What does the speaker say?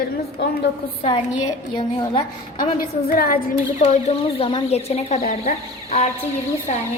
19 saniye yanıyorlar. Ama biz Hızır acilimizi koyduğumuz zaman geçene kadar da artı 20 saniye.